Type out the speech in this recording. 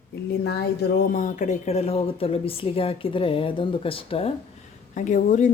ಇಲ್ಲಿ ನಾಯಿದು ರೋಮ ಆ ಕಡೆ ಈ ಕಡೆ ಎಲ್ಲ ಹೋಗುತ್ತಲ್ಲ, ಬಿಸಿಲಿಗೆ ಹಾಕಿದರೆ ಅದೊಂದು ಕಷ್ಟ. ಹಾಗೆ ಊರಿನ.